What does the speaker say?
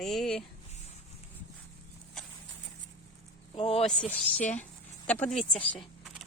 Ось іще. Та подивіться ще.